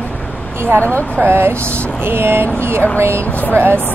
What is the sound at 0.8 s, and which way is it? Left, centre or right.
Speech, left.